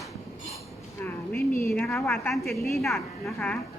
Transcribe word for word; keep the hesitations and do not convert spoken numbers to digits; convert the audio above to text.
อ่าไม่มีนะคะ Wharton jelly dot นะคะ